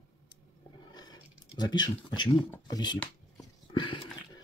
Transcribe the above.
Запишем, почему, объясню.